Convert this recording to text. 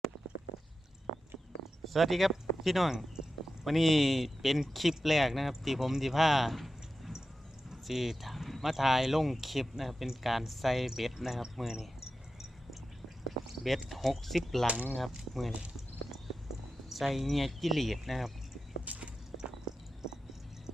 สวัสดีครับพี่น้อง วันนี้เป็นคลิปแรกนะครับ ที่ผมที่พา สิมาถ่ายลงคลิปนะครับ เป็นการใส่เบ็ดนะครับมือนี้ เบ็ด60หลังครับมือนี้ ใส่เงียจิหลีดนะครับ